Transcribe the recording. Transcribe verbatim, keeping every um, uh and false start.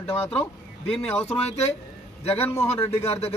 అంటే మాత్రం దీన్ని అవసరమైతే జగన్మోహన్ రెడ్డి గారి దగ్గర.